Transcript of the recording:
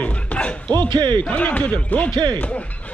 오케이. 강력 조절. 오케이.